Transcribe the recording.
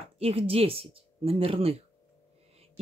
Их 10 номерных.